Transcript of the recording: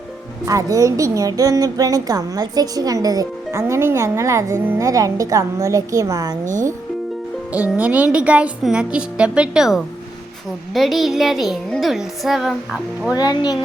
അത് കഴിഞ്ഞിട്ട് ഇങ്ങോട്ട് വന്നപ്പോഴാണ് കമ്മൽ സെക്ഷൻ കണ്ടത്. അങ്ങനെ ഞങ്ങൾ അതിൽ നിന്ന് രണ്ട് കമ്മലൊക്കെ വാങ്ങി. എങ്ങനെയുണ്ട് ഗായ്സ്, നിങ്ങൾക്ക് ഇഷ്ടപ്പെട്ടോ? ഫുഡടി ഇല്ലാതെ എന്തുത്സവം. അപ്പോഴാണ് ഞങ്ങൾ